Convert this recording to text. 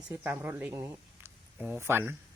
ซื้อตามรถเล็กนี้ โอ้ฝัน